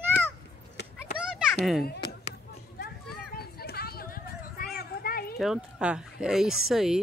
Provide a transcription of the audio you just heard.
É. Então tá, é isso aí.